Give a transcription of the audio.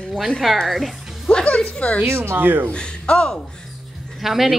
One card. Who goes first? You, Mom. You. Oh. How many?